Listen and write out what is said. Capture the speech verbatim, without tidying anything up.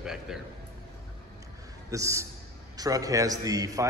Back there. This truck has the five.